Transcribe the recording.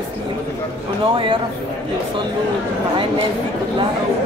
سنين، وان هو يعرف يوصل له معاه الناس دي كلها.